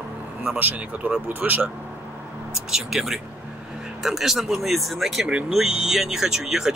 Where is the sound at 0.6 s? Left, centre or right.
Right.